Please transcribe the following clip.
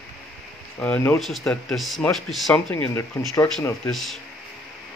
I noticed that there must be something in the construction of this.